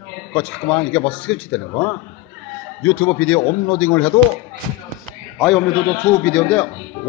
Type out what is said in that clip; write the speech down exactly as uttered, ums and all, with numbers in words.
그거 자꾸만 이게 뭐 스위치 되는 거야. 유튜브 비디오 uploading을 해도 I upload two video인데.